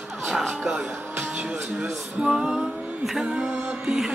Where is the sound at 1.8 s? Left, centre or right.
Centre.